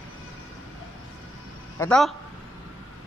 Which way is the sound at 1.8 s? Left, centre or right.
Centre.